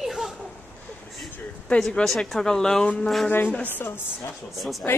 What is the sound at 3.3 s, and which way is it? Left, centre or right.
Speech, left.